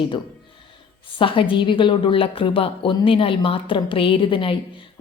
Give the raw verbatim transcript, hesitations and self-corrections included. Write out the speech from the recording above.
ചെയ്തു. സഹജീവികളോടുള്ള കൃപ ഒന്നിനാൽ മാത്രം പ്രേരിതനായി.